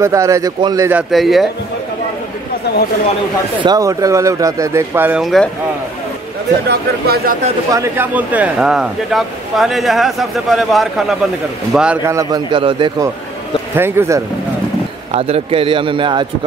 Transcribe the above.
बता रहे हैं जो कौन ले जाते हैं ये? सब होटल वाले उठाते हैं। सब होटल वाले उठाते हैं, देख पा रहे होंगे। हाँ। तभी डॉक्टर के पास जाता है तो पहले क्या बोलते हैं? हाँ। ये डॉक्टर पहले जो है सबसे पहले बाहर खाना बंद करो, बाहर खाना बंद करो। देखो तो thank you sir. अदरक के एरिया में मैं आ चुका।